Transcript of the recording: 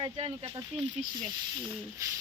आणि आता तीन पिशव्या.